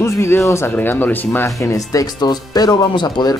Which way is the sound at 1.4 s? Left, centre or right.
Left.